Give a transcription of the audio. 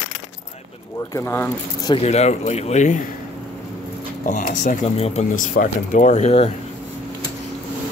I've been working on, figured out lately. Hold on a sec, let me open this fucking door here.